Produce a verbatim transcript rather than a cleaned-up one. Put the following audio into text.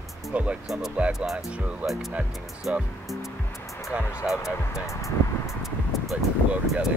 Put like some of the black lines through, like connecting and stuff, and kind of just having everything like flow together.